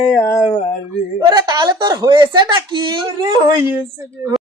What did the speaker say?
আমার রে। ওরে তাহলে তোর হয়েছেটা কি? ওরে হইয়েছে রে।